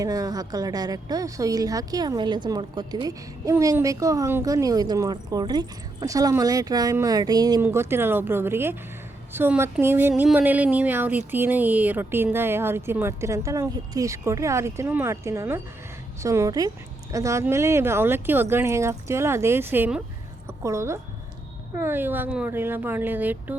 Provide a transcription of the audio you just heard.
ಏನು ಹಾಕಲ್ಲ direct. So ಇಲ್ಲಿ ಹಾಕಿ ಆಮೇಲೆ ಇದು ಮಾಡ್ಕೋತೀವಿ. ನಿಮ್ಗೆ ಹೆಂಗೆ ಬೇಕೋ ಹಂಗೆ ನೀವು ಇದು ಮಾಡ್ಕೊಳ್ರಿ. ಒಂದು ಸಲ ಮನೇಲಿ ಟ್ರೈ ಮಾಡಿರಿ, ನಿಮ್ಗೆ ಗೊತ್ತಿರಲ್ಲ ಒಬ್ರೊಬ್ಬರಿಗೆ. ಸೊ ಮತ್ತು ನೀವು ನಿಮ್ಮ ಮನೇಲಿ ನೀವು ಯಾವ ರೀತಿನ ಈ ರೊಟ್ಟಿಯಿಂದ ಯಾವ ರೀತಿ ಮಾಡ್ತೀರಂತ ನಂಗೆ ತಿಳಿಸ್ಕೊಡ್ರಿ, ಆ ರೀತಿಯೂ ಮಾಡ್ತೀನಿ ನಾನು. ಸೊ ನೋಡಿರಿ, ಅದಾದಮೇಲೆ ಅವಲಕ್ಕಿ ಒಗ್ಗರಣೆ ಹೆಂಗೆ ಹಾಕ್ತೀವಲ್ಲ ಅದೇ ಸೇಮ್ ಹಾಕ್ಕೊಳ್ಳೋದು. ಇವಾಗ ನೋಡಿರಿ, ಎಲ್ಲ ಬಾಣಲೆ ಇಟ್ಟು.